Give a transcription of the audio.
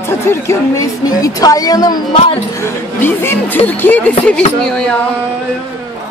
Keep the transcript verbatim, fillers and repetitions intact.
Atatürk'ün resmi, İtalyanım var. Bizim Türkiye'de sevilmiyor ya.